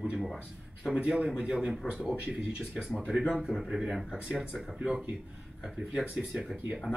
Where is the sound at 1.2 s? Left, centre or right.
Centre.